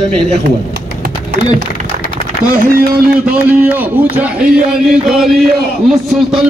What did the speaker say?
جميع الاخوان. تحية نضالية وتحية نضالية للسلطة.